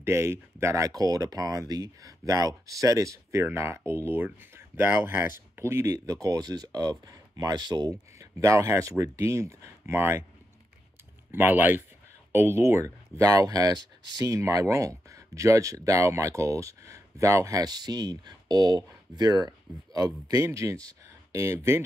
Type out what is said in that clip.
Day that I called upon thee, thou saidest, Fear not, O Lord. Thou hast pleaded the causes of my soul. Thou hast redeemed my life. O Lord, thou hast seen my wrong. Judge thou my cause. Thou hast seen all their vengeance and vengeance.